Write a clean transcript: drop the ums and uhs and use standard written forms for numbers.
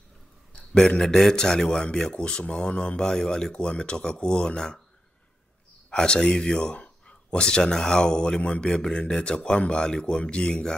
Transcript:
Bernadetta aliwaambia kuhusu maono ambayo alikuwa ametoka kuona. Hata hivyo, wasichana hao walimwambia Bernadetta kwamba alikuwa mjinga.